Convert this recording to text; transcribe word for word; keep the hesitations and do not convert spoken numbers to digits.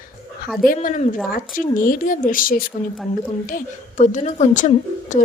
అదే మనం రాత్రి నీట్గా బ్రష్ చేసుకొని పండుకుంటే పొద్దున కొంచెం.